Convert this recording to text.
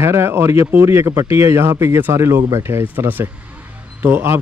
है और ये पूरी एक पट्टी है, यहाँ पे ये सारे लोग बैठे हैं इस तरह से। तो आप।